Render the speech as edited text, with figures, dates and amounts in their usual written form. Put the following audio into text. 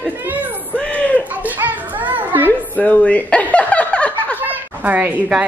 You're silly. All right, you guys.